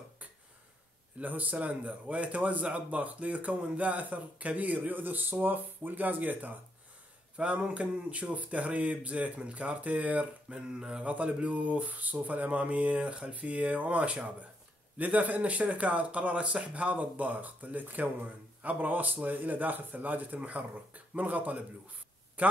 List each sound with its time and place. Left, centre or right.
1.2 s a man's voice: right
7.3 s a man's voice: right
10.5 s a sound: right
11.1 s a man's voice: right